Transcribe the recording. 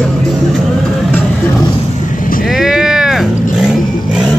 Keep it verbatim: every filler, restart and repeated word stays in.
Yeah.